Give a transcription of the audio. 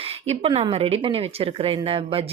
இப்போ நம்ம ரெடி பண்ணி வச்சுருக்கிற இந்த பஜ்ஜி.